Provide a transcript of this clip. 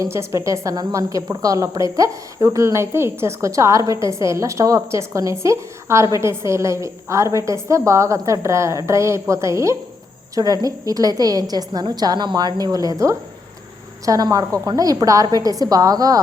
ఏం చేసి పెట్టేస్తాను. మనకి ఎప్పుడు కావాలో అప్పుడైతే వీటిని అయితే ఇచ్చేసుకోవచ్చు. ఆరబెట్టేసేయాల, స్టవ్ ఆఫ్ చేసుకొనేసి ఆరబెట్టేసేయాలి. ఇవి ఆరబెట్టేస్తే బాగా అంతా డ్రై అయిపోతాయి. చూడండి, ఇట్లయితే ఏం చేస్తున్నాను, చాలా మాడనివ్వలేదు. చాలా మాడుకోకుండా ఇప్పుడు ఆరబెట్టేసి బాగా.